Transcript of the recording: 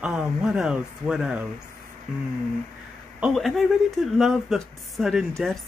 What else? What else? Oh, and I really did love the sudden death.